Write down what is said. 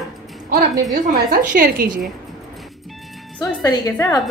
और अपने व्यूज़ हमारे साथ शेयर कीजिए। सो इस तरीके से आप।